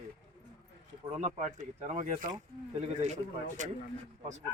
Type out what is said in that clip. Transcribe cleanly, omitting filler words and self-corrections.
ఇప్పుడున్న పార్టీకి చరమగీతం, తెలుగుదేశం పార్టీకి పసుపు.